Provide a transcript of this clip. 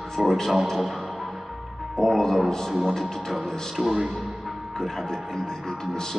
For example, all of those who wanted to tell their story could have it embedded in the